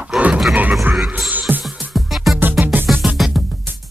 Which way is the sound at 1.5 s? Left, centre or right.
Right.